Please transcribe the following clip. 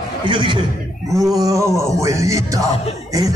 Y yo dije, wow, abuelita, es